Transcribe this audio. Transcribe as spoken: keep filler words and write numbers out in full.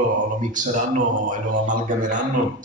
lo mixeranno e lo amalgameranno.